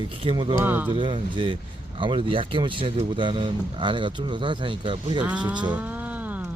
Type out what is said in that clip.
깊게 묻은 애들은 이제 아무래도 얕게 묻힌 애들보다는 안에가 좀 더 따뜻하니까 뿌리가 이렇게 좋죠.